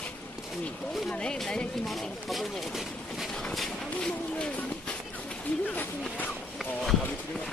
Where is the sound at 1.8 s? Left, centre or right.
Centre.